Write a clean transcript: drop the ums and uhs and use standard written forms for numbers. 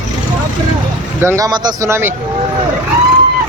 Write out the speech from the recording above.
Ganga Mata tsunami.